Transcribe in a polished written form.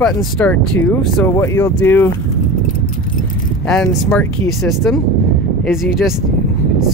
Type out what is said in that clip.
Button start too, so what you'll do and smart key system is you just